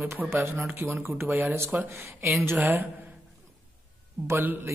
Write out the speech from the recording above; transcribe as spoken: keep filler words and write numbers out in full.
Four pi epsilon naught Q one Q two by R square. N जो है बल।